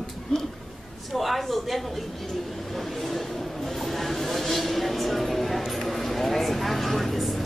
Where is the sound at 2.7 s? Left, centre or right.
Centre.